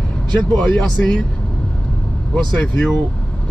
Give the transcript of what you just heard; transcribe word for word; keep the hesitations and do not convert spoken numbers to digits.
Gente boa, e assim você viu.